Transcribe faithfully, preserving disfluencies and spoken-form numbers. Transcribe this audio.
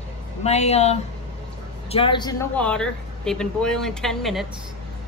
My uh, jar's in the water. They've been boiling ten minutes.